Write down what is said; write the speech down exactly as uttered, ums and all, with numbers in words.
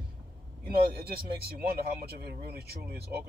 You know, it just makes you wonder how much of it really truly is orchestrated.